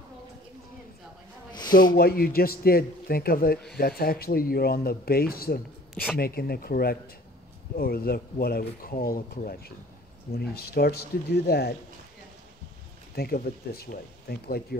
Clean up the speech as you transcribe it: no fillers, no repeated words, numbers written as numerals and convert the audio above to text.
Rolled into himself. Like, how do I So what you just did, think of it, that's actually, you're on the base of making the correct, or the what I would call a correction. When he starts to do that, think of it this way. Think like you're